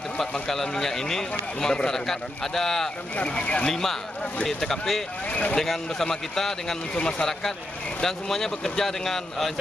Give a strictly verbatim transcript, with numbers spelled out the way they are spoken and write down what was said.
Tempat pangkalan minyak ini, rumah masyarakat ada lima di T K P dengan bersama kita, dengan unsur masyarakat, dan semuanya bekerja dengan uh,